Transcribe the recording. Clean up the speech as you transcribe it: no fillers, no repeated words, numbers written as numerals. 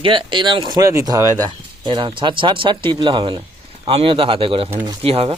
এরকম খুঁড়ে দিতে হবে, দেখ এরকম ছাড় ছাড় ছাড়, টিপলে হবে না। আমিও তো হাতে করে ফেলবো, কী হবে।